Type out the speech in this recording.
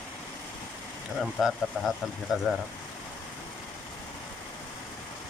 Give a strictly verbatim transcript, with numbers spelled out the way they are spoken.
الأمطار تتهاطل بغزارة.